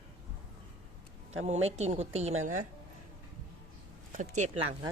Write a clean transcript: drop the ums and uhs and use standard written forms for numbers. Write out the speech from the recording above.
ถ้ามึงไม่กินกูตีมันนะ เขาเจ็บหลังแล้ว